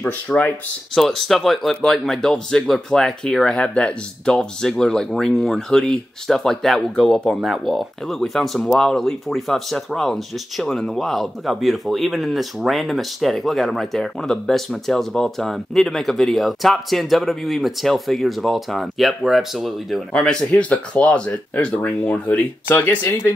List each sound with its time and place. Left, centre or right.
0.0 s speech: centre
0.9 s speech: centre
20.2 s speech: centre; by 23.1 s left